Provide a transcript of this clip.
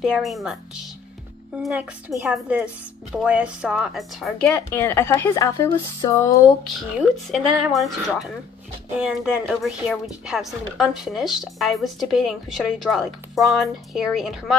very much. Next, we have this boy I saw at Target, and I thought his outfit was so cute, and then I wanted to draw him. And then over here we have something unfinished. I was debating who should I draw, like Ron, Harry, and Hermione.